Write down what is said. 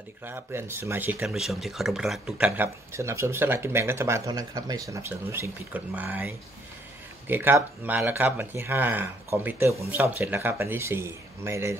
สดีครับเพื่อนสมาชิกท่านผู้ชมที่เคารพรักทุกท่านครับสนับสนุนสลากกินแบ่งรัฐบาลเท่านั้นครับไม่สนับสนุนสิ่งผิดกฎหมาย โอเคครับมาแล้วครับวันที่ 5 คอมพิวเตอร์ผมซ่อมเสร็จแล้วครับวันที่ 4 ไม่ได้